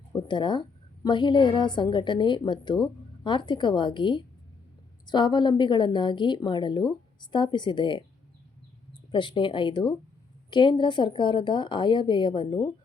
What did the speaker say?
ಉತ್ತರ: ಮಹಿಳೆಯರ ಸಂಘಟನೆ ಮತ್ತು ಆರ್ಥಿಕವಾಗಿ ಸ್ವಾವಲಂಬಿಗಳನ್ನಾಗಿ ಮಾಡಲು ಸ್ಥಾಪಿಸಿದೆ. ಪ್ರಶ್ನೆ 5: ಕೇಂದ್ರ ಸರ್ಕಾರದ ಆಯವ್ಯಯವನ್ನು.